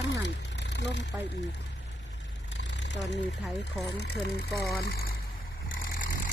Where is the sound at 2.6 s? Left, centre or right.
Left.